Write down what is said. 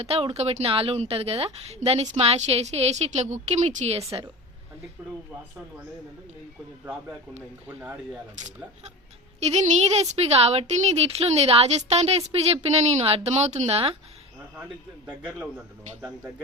ఉడకబెట్టిన ఆలు ఉంటుంది కదా, దాన్ని స్మాష్ చేసి వేసి ఇట్లా గుక్కి మిర్చి చేస్తారు. అంటే ఇప్పుడు వాస్తవం అనేది ఏంటంటే నేను కొంచెం డ్రాబ్యాక్ ఉన్నాయి, ఇంకా కొన్ని యాడ్ చేయాలంటే ఇలా. ఇది నీ రెసిపీ కాబట్టి నీది ఇట్లుంది. రాజస్థాన్ రెసిపీ చెప్పిన నేను, అర్థమవుతుందా? అంటే దగ్గరలో ఉందంటున్నావు, దానికి దగ్గర.